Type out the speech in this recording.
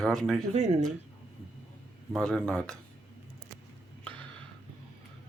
Гарний Винний. Маринад.